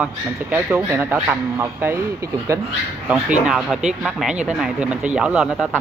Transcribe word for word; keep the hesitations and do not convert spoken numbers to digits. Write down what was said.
Mình sẽ kéo xuống thì nó trở thành một cái cái chuồng kính. Còn khi nào thời tiết mát mẻ như thế này thì mình sẽ dỡ lên, nó trở thành.